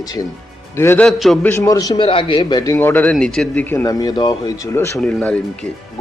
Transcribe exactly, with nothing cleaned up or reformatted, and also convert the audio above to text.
দুই হাজার চব্বিশ মরশুমের আগে ব্যাটিং অর্ডারের নিচের দিকে নামিয়ে দেওয়া হয়েছিল সুনীল নারিনকে।